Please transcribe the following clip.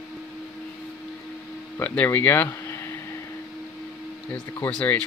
But there we go. There's the Corsair.